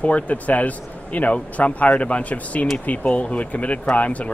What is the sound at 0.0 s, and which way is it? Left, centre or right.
Speech, left.